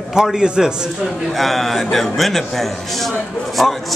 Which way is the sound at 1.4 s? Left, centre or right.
Centre.